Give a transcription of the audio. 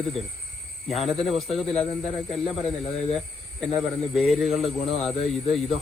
തരും. ജ്ഞാനത്തിന്റെ പുസ്തകത്തിൽ അതെന്താ എല്ലാം പറയുന്നില്ല. അതായത് എന്നാ പറയുന്നത്, വേരുകളുടെ ഗുണം, അത് ഇത് ഇത്.